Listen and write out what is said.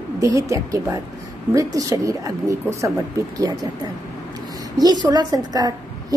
देह त्याग के बाद मृत शरीर अग्नि को समर्पित किया जाता है। ये 16 संस्कार।